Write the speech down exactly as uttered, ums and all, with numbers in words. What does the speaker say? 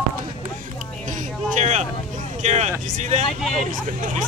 Kara, Kara, did you see that? I did.